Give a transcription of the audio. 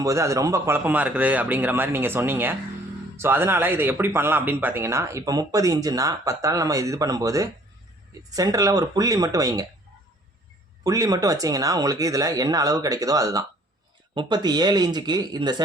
போது அது ரொம்ப குழப்பமாக இருக்குது அப்படிங்கிற மாதிரி நீங்கள் சொன்னீங்க. ஸோ அதனால் இதை எப்படி பண்ணலாம் அப்படின்னு பார்த்தீங்கன்னா, இப்போ 30 இன்ச்சுன்னா 10ஆல் நம்ம இது பண்ணும்போது சென்டரில் ஒரு புள்ளி மட்டும் வைங்க. புள்ளி மட்டும் வச்சிங்கன்னா உங்களுக்கு இதில் என்ன அளவு கிடைக்குதோ அதுதான். 37 இன்ச்சுக்கு இந்த.